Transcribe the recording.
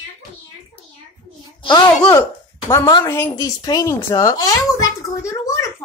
Oh, look! My mom hanged these paintings up. And we're about to go to the water park.